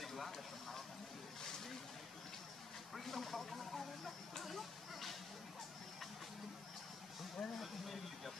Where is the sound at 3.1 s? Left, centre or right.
Centre.